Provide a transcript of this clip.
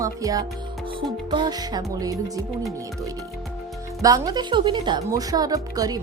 Mafia হুব্বা শ্যামলের জীবনী নিয়ে তৈরি। বাংলাদেশি অভিনেতা মোশাররফ করিম।